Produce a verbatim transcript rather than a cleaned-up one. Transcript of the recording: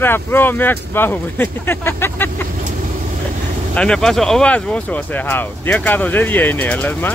Pro max Baahubali. અને પાછો અવાજ ઓછો છે હાવ, દેખાતો જરીએ નહીં હલરમાં.